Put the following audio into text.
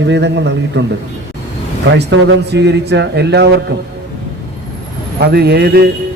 നിവേദനങ്ങൾ നൽകിയിട്ടുണ്ട്. ക്രൈസ്തവമതം സ്വീകരിച്ച എല്ലാവർക്കും അത് ഏത്